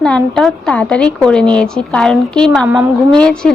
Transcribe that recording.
স্নানটাও তাড়াতাড়ি করে নিয়েছি, কারণ কি মামাম ঘুমিয়েছিল।